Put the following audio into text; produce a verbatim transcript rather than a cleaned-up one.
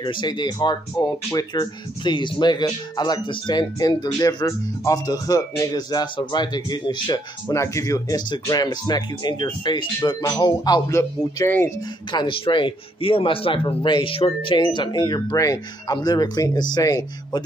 Say they heart on Twitter, please, mega. I like to stand and deliver off the hook, niggas. That's alright, they getting shook. When I give you Instagram and smack you in your Facebook, my whole outlook will change. Kinda strange. Yeah, my sniper range, short change. I'm in your brain. I'm lyrically insane. But